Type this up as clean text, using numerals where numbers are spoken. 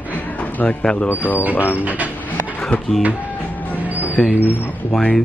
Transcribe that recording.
I like that little girl cookie thing. Wine.